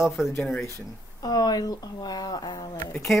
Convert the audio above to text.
Love for the Generation. Oh, wow, Alex. It came.